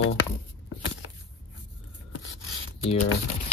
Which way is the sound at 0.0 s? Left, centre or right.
Left.